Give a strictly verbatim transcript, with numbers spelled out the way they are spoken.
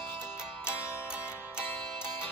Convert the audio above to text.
(no speech)